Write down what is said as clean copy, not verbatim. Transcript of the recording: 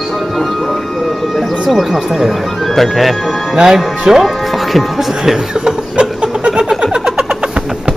Silver can't stay there. Don't care. No? Sure? Fucking positive.